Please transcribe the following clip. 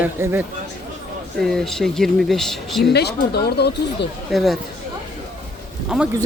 Evet. Şey 25 şey. 25 burada, orada 30'du. Evet. Ama güzel.